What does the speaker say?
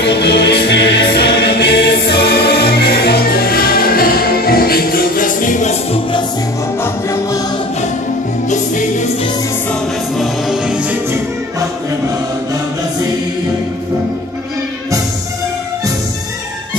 Entre outras línguas do Brasil, a pátria amada, dos filhos desse sol és mãe gentil, pátria amada, Brasil.